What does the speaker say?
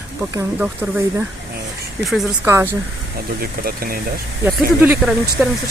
Поки доктор вийде і щось розкаже. А до лікаря ти не йдеш? Я піду до лікаря, він 14.